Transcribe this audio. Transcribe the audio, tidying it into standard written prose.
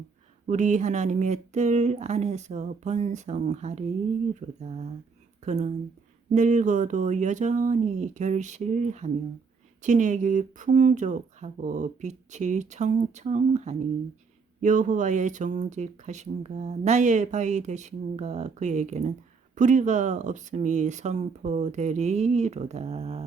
우리 하나님의 뜰 안에서 번성하리로다. 그는 늙어도 여전히 결실하며 진액이 풍족하고 빛이 청청하니 여호와의 정직하심과 나의 바위 되심과 그에게는 불의가 없음이 선포되리로다.